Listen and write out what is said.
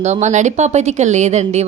మా నడిపాప అయితే ఇక్కడ లేదండి.